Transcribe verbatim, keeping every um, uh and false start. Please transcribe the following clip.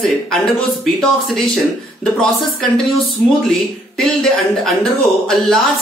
Undergoes beta oxidation, the process continues smoothly till they undergo a large.